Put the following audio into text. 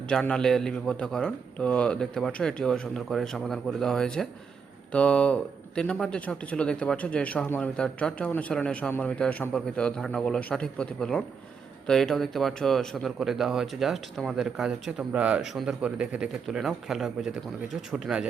জার্নালে লিপিবদ্ধকরণ। তো দেখতে পাচ্ছ এটিও সুন্দর করে সমাধান করে দেওয়া হয়েছে। তো 3 নম্বর যে ছকটি ছিল দেখতে পাচ্ছ যে সহমর্মিতার চর্চা অনুশীলনে সহমর্মিতার সম্পর্কিত ধারণাগুলো সঠিক প্রতিফলন। তো এটাও দেখতে পাচ্ছ সুন্দর করে দেওয়া হয়েছে। জাস্ট তোমাদের কাজ হচ্ছে তোমরা সুন্দর করে দেখে দেখে তুলে নাও, খেয়াল রাখবে যাতে কোনো কিছু ছুটে না যায়।